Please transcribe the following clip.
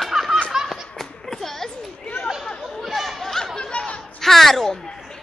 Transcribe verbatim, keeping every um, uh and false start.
Három.